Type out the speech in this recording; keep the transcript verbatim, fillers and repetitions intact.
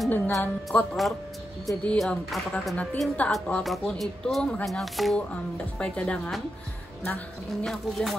Dengan kotor. Jadi um, apakah kena tinta atau apapun itu, makanya aku um, supaya cadangan. Nah, ini aku beli yang.